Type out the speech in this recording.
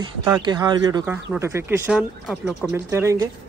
ताकि हर वीडियो का नोटिफिकेशन आप लोग को मिलते रहेंगे।